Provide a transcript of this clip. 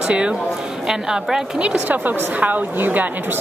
2. And Brad, can you just tell folks how you got interested